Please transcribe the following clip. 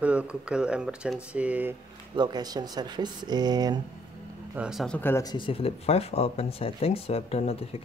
Google Emergency Location Service in Samsung Galaxy Z Flip 5. Open settings, swipe down.